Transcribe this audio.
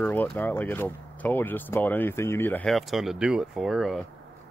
Or whatnot. Like, it'll tow just about anything you need a half ton to do it for.